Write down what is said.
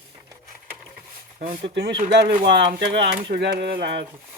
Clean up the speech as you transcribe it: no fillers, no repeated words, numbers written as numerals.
म्हणतो तुम्ही सुधारले बा, आमच्याकडे आम्ही सुधारलेलं नाही अजून.